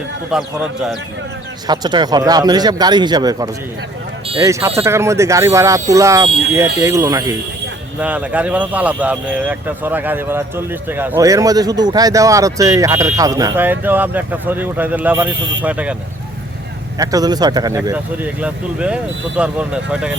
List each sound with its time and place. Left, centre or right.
0.3 s speech: centre
1.6 s speech: centre
17.0 s speech: centre